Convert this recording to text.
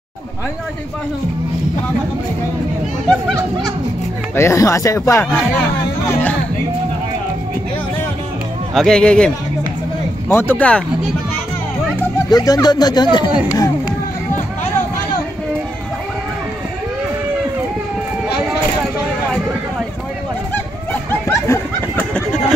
Ayan, masayo pa. Okay, okay, game. Mauntog ka. Doon, doon, doon, doon, doon.